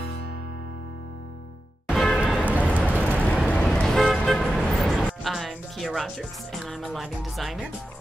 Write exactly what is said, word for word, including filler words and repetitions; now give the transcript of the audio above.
I'm Kia Rogers, and I'm a lighting designer.